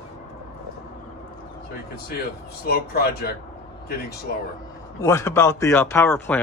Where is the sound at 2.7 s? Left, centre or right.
Left.